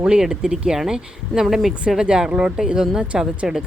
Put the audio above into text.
പുളി എടുത്തിരിക്കുകയാണ്. നമ്മുടെ മിക്സിയുടെ ജാറിലോട്ട് ഇതൊന്ന് ചതച്ചെടുക്കാം.